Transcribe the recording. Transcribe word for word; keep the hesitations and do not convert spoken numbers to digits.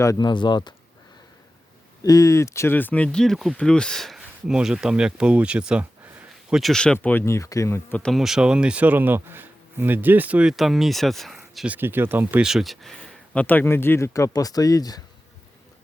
Назад. І через недільку плюс, може, там як вийде, хочу ще по одній вкинути, тому що вони все одно не дійствують там місяць, чи скільки там пишуть. А так неділька постоїть.